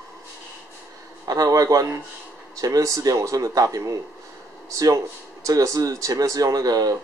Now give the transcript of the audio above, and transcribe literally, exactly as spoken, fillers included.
啊，它的外观前面四点五寸的大屏幕是用这个是前面是用那个。